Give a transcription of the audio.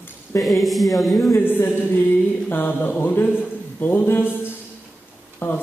The ACLU is said to be the oldest, boldest